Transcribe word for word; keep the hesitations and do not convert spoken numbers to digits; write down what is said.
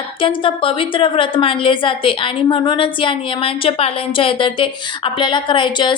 अत्यंत पवित्र व्रत मानले जाते आणि म्हणूनच या नियमांचे पालन जे आहे तर ते आपल्याला करायचे.